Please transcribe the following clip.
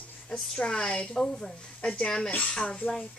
Astride. Over. A damask. Our blank.